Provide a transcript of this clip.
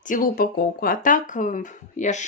Цілу упаковку. А так, я ж.